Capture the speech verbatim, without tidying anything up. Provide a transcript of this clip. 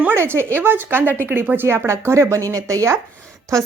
મળે છે એવા જ કાંદા ટીકડી ભજીયા આપણા ઘરે બનીને તૈયાર થશે.